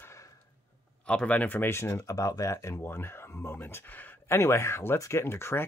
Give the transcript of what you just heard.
I'll provide information about that in one moment. Anyway, let's get into cracking.